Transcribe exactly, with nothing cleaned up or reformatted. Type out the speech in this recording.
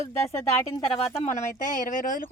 దశ దాటిన తర్వాత మనమైతే ఇరవై రోజులు.